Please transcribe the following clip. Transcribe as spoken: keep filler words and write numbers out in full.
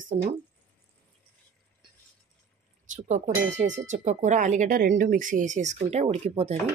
చుక్కకూర వేసేసి, చుక్కకూర ఆలుగడ్డ రెండు మిక్స్ చేసేసుకుంటే ఉడికిపోతుంది.